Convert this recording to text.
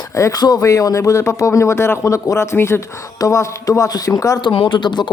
А якщо ви його не будете поповнювати рахунок у раз в місяць, то вашу сім-карту можуть заблокувати.